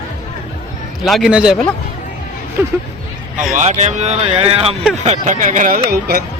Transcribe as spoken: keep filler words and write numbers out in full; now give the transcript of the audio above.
લાગી ન જાય પેલા. આ વાટ એમ જો એને આમ ટકા કરાવે ઉપર.